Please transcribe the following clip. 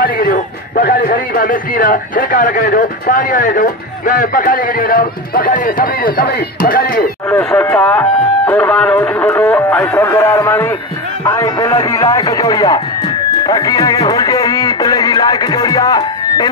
پکالي کي ڏيو، پکالي غريب آ، مسڪين آ، ڇڙڪار ڪري ٿو، پاڻي هڻي ٿو. پکالي کي ڏيو انعام، پکالي کي سڀئي ڏيو، سڀئي پکالي کي. ستا قربان هوتي پٽو ۽ سبزر عالماڻي ۽ بل جي لائق جوڙي آ. فقير کي گهرجي هي بل جي لائق جوڙي آ.